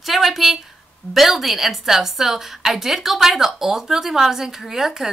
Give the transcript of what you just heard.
JYP building and stuff. So I did go by the old building while I was in Korea because